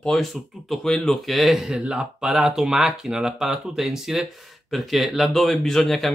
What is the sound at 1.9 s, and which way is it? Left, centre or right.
Speech, centre.